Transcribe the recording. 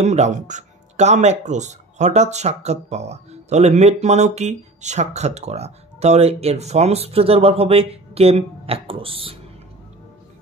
Round. কাম across, হঠাৎ সাক্ষাৎ পাওয়া। তাহলে মেট মানেও কি? সাক্ষাৎ করা। তাহলে এর forms phrasal verb হবে কেম অ্যাক্রস।